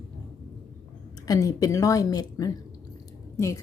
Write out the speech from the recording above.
อันนี้เป็นรอยเม็ดมัน นี่